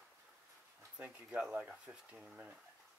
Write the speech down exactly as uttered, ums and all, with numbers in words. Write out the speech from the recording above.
I think you got like a fifteen minute.